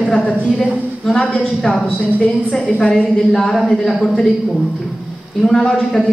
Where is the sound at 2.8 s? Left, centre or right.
Centre.